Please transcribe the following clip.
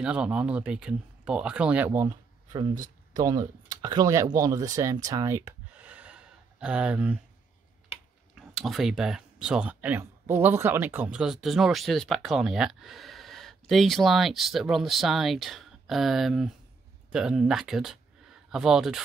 I don't know, another beacon, but I can only get one from the one that I could only get one of the same type off eBay. So anyway, we'll have a look at that when it comes, because there's no rush through this back corner yet. These lights that were on the side that are knackered, I've ordered.